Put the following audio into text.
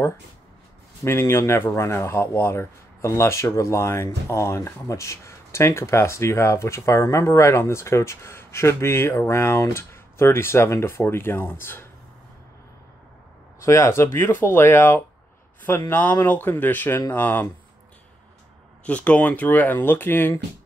Meaning you'll never run out of hot water unless you're relying on how much tank capacity you have, which if I remember right on this coach should be around 37 to 40 gallons. So yeah, it's a beautiful layout, phenomenal condition. Just going through it and looking.